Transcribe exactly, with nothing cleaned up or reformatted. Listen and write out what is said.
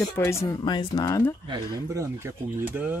Depois mais nada. É, e lembrando que a comida.